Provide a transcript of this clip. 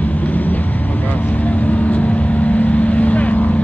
Oh gosh.